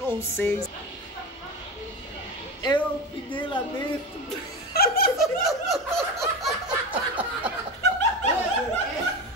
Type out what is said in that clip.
Ou 6. Eu peguei lá dentro.